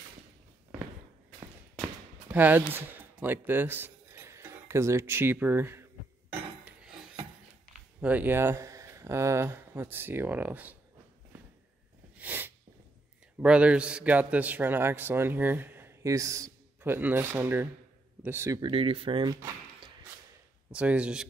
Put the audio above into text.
pads like this because they're cheaper. But yeah, let's see what else. Brother's got this front axle in here. He's putting this under the Super Duty frame. So he's just